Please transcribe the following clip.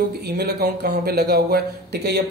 Email account कहाँ पे लगा हुआ है, ठीक है, या।